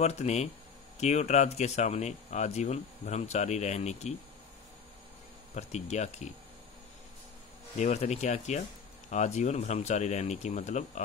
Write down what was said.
देवव्रत ने केवटराज के सामने आजीवन ब्रह्मचारी रहने की प्रतिज्ञा की। देवव्रत ने क्या किया? आजीवन ब्रह्मचारी रहने की, मतलब।